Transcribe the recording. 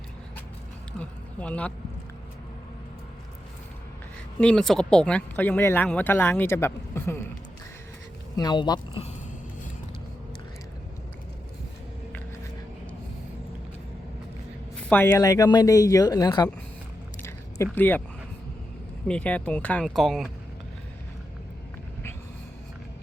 หัวน็อต นี่มันสกปรกนะเขายังไม่ได้ล้างผมว่าถ้าล้างนี่จะแบบ เงาวับ ไฟอะไรก็ไม่ได้เยอะนะครับ เรียบๆมีแค่ตรงข้างกอง